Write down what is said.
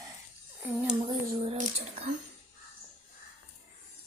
ഇനി നമുക്ക് ചൂര വെച്ചെടുക്കാം.